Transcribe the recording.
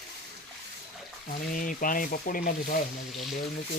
પાણી પાણી પકોડીમાંથી ભાવે મારી ડેલ મૂકી.